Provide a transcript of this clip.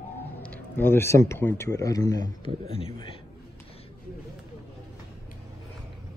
Well, there's some point to it. I don't know. But anyway.